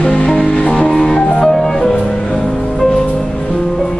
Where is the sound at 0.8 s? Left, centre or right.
Centre.